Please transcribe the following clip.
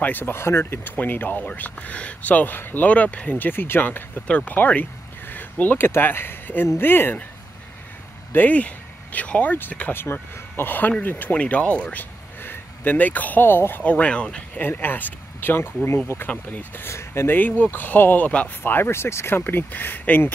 Price of $120. So Loadup and Jiffy Junk, the third party, will look at that, and then they charge the customer $120. Then they call around and ask junk removal companies, and they will call about 5 or 6 companies and